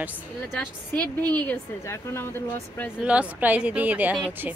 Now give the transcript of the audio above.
এগুলো just set ভেঙে গেছে, যার কারণে আমাদের লস প্রাইসে দিয়ে দেওয়া হচ্ছে।